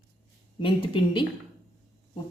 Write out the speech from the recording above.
మెంతిపిండి,